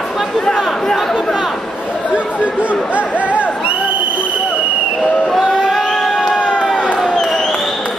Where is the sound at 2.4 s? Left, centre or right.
Right.